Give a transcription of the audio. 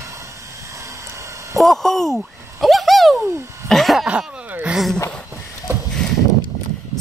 Woohoo! Woohoo!